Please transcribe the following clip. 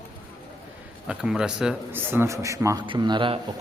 Bakın burası sınıfmış. Mahkumlara.